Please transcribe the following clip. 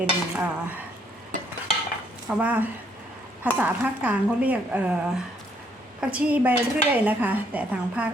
น เพราะว่า ภาษาภาคกลางเขาเรียก ผักชีใบเลื่อยนะคะ แต่ทางภาค